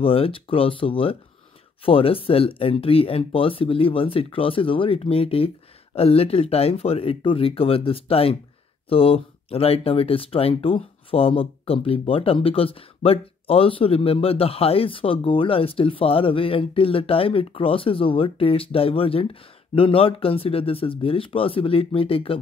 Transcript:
Verge crossover for a sell entry, and possibly once it crosses over, it may take a little time for it to recover this time. So right now it is trying to form a complete bottom, but also remember the highs for gold are still far away until the time it crosses over, trades divergent. Do not consider this as bearish. Possibly it may take